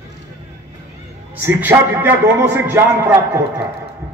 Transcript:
शिक्षा विद्या दोनों से ज्ञान प्राप्त होता है।